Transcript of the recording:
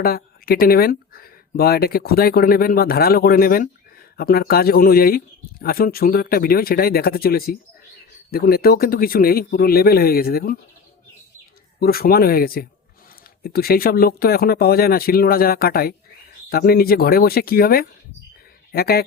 কেটে নেবেন বা এটাকে খোদাই করে নেবেন বা ধারালো করে নেবেন আপনার কাজ অনুযায়ী। আসুন, সুন্দর একটা ভিডিও সেটাই দেখাতে চলেছি। দেখুন, এতেও কিন্তু কিছু নেই, পুরো লেভেল হয়ে গেছে। দেখুন, পুরো সমান হয়ে গেছে। কিন্তু সেই সব লোক তো এখনও পাওয়া যায় না শিলনোড়া যারা কাটায়। তা আপনি নিজে ঘরে বসে কীভাবে একা।